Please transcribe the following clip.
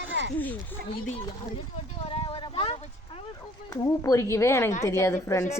இது யாரு? பூ பொறிக்கவே எனக்கு தெரியாது ஃப்ரெண்ட்ஸ்.